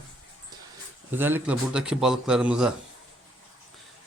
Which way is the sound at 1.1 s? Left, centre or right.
Centre.